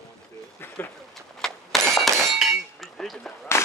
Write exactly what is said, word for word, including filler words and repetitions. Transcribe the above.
Seems to be digging that right.